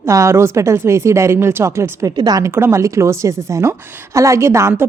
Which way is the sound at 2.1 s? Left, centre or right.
Right.